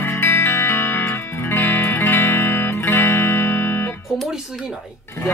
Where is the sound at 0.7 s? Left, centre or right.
Left.